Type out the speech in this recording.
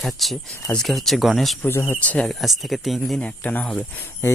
দেখাচ্ছি। আজকে হচ্ছে গণেশ পুজো হচ্ছে, আজ থেকে 3 দিন একটানা হবে। এই।